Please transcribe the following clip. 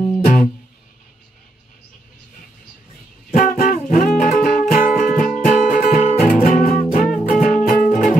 (no speech)